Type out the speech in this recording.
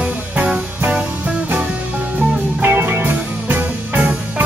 (no speech)